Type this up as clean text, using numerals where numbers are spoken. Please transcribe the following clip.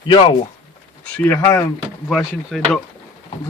Yo! Przyjechałem właśnie tutaj do